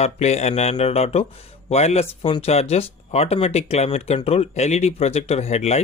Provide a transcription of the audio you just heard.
CarPlay and Android Auto, wireless phone chargers, automatic climate control, LED projector headlight.